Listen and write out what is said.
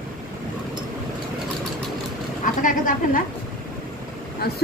आता काय करायचं आपल्याला?